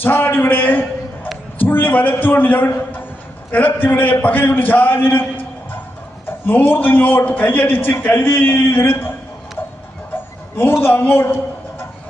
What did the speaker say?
ചാടിവിടെ തുള്ളി വലത്തുകൊണ്ട് ഇടത്തിവിടെ പകലുകൊണ്ട് ചാഞ്ഞിരു നൂർന്നിങ്ങോട്ട് കൈയടിച്ച് കൈവീരു നൂർന്ന് അങ്ങോട്ട്.